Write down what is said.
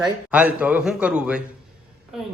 હાલ તો હવે શું કરવું ભાઈ?